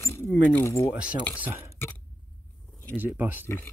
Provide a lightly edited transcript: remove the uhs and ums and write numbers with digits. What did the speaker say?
Mineral water seltzer. Is it busted?